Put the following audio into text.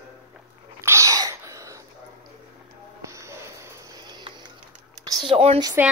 This is Orange Fan.